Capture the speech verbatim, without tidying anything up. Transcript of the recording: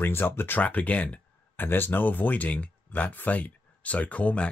Brings up the trap again, and there's no avoiding that fate. So Cormac.